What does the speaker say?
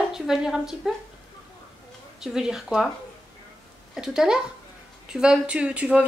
Tu vas lire un petit peu? Tu veux lire quoi? À tout à l'heure? Tu vas.